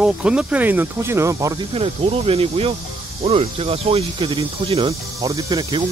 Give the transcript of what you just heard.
건너편에 있는 토지는 바로 뒤편의 도로변이고요. 오늘 제가 소개시켜드린 토지는 바로 뒤편의 계곡.